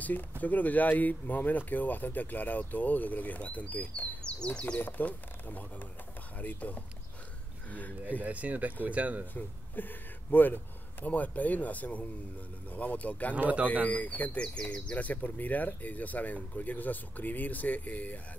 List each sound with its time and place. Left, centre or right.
0.4 s speech: left
4.7 s speech: left
8.2 s speech: right
9.3 s a man's voice: left
13.3 s speech: right
13.8 s speech: left